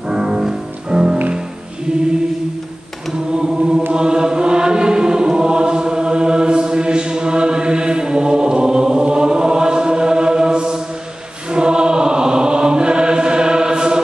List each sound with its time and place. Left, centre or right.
0.1 s music: centre
3.9 s chant: centre
11.5 s choir: right